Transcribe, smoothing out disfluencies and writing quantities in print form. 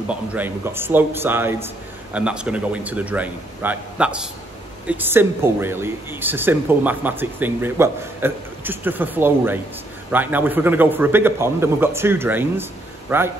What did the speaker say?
The bottom drain. We've got slope sides, and that's going to go into the drain, right? It's simple, really. It's a simple mathematic thing, really. Well, just for flow rates, right? Now, if we're going to go for a bigger pond and we've got two drains, right?